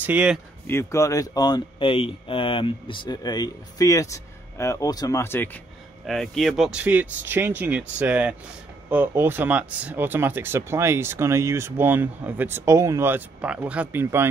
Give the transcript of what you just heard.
Here you've got it on a Fiat automatic gearbox. Fiat's changing its automatic supply. It's going to use one of its own. Well, it had been buying.